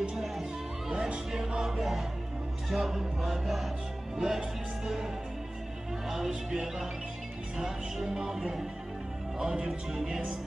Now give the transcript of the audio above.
Lecz nie mogę, chciałbym płakać, lecz mi wstyd, ale śpiewać zawsze mogę o dziewczynie z